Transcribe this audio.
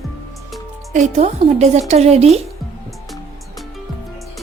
এই তো আমার ডেজার্টটা রেডি।